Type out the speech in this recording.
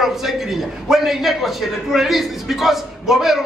Ssegirinya, when they negotiated to release this, because bw'obeera.